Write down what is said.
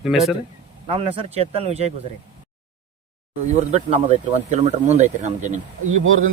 ನಿಮ್ಮ ಹೆಸರು? ನಮ್ಮ ಹೆಸರು ಚೇತನ್ ವಿಜಯ್ ಗುಜರಿ. ಇವ್ರದ್ದು ಬಿಟ್ಟು ನಮ್ಮದೈತ್ರಿ, 1 ಕಿಲೋಮೀಟರ್ ಮುಂದೆ ಐತ್ರಿ ನಮ್ಮ ಜಮೀನು. ಈ ಬೋರ್ದಿಂದ.